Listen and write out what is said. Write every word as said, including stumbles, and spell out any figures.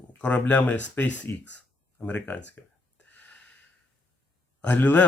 Кораблями SpaceX американськими. Галілео.